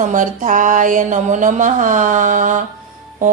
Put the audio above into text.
समर्थाय नमो नमः.